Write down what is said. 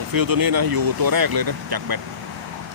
ฟิวส์ตัวนี้นะอยู่ตัวแรกเลยนะจากแบต